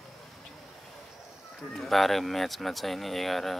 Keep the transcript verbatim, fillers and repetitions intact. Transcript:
बाह्र म्याचमा चाहिँ नि एघार।